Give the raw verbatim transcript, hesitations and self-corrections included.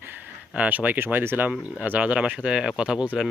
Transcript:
সবাইকে সময় দিয়েছিলাম। যারা যারা আমার সাথে কথা বলছিলেন।